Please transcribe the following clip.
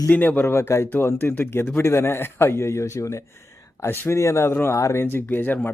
ಇಲ್ಲಿನೇ ಬರ್ಬೇಕಾಯ್ತು. ಅಂತೂ ಇಂತೂ ಗೆದ್ಬಿಟ್ಟಿದ್ದಾನೆ. ಅಯ್ಯಯ್ಯೋ ಶಿವನೇ, ಅಶ್ವಿನಿ ಏನಾದರೂ ಆ ರೇಂಜಿಗೆ ಬೇಜಾರು.